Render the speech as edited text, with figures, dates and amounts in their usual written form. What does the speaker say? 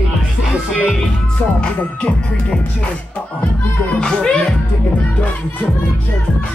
Sickness on the heat's on, we don't get pregame jitters. We go to work, man, digging the dirt, we tipping the church.